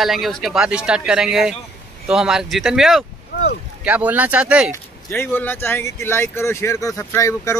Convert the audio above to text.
लेंगे, उसके बाद स्टार्ट करेंगे। तो हमारे जीतन भैया क्या बोलना चाहते? यही बोलना चाहेंगे कि लाइक करो, शेयर करो, सब्सक्राइब करो।